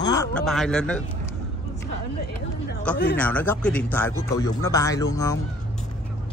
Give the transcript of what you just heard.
Nó bay lên đó. Có khi nào nó gấp cái điện thoại của cậu Dũng nó bay luôn không?